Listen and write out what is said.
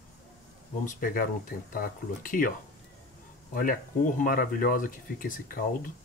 Vamos pegar um tentáculo aqui, ó. Olha a cor maravilhosa que fica esse caldo.